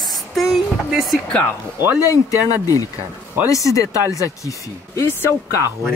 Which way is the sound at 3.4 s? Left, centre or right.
Left.